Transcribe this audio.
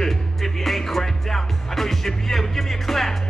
If you ain't cracked out, I know you should be able to give me a clap.